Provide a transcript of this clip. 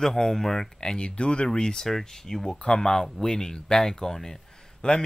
The homework and you do the research, you will come out winning. Bank on it. Let me